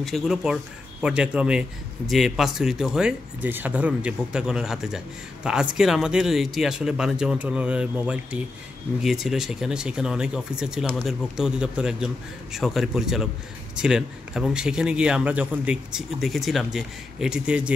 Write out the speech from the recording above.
সেগুলো পর্যায়ক্রমে যে পাস্তুরিত হয়ে যে সাধারণ যে ভোক্তাগণের হাতে যায়। তো আজকের আমাদের এটি আসলে বাণিজ্য মন্ত্রণালয়ের মোবাইলটি গিয়েছিল সেখানে অনেক অফিসার ছিল, আমাদের ভোক্তা অধিদপ্তরের একজন সহকারী পরিচালক ছিলেন এবং সেখানে গিয়ে আমরা যখন দেখেছিলাম যে এটিতে যে